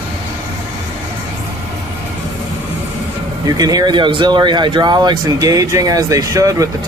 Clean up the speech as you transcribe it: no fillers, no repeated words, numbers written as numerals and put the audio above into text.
You can hear the auxiliary hydraulics engaging as they should with the